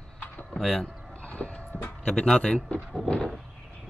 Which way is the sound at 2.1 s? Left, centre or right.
Centre.